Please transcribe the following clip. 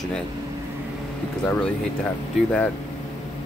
It, because I really hate to have to do that.